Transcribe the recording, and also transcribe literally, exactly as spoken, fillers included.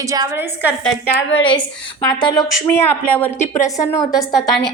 ज्यावेळेस करतात त्यावेळेस माता लक्ष्मी आपल्यावरती प्रसन्न होत असतात आणि.